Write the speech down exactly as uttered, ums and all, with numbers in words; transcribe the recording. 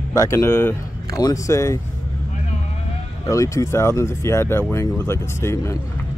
Back in the, I wanna say early two thousands, if you had that wing, it was like a statement.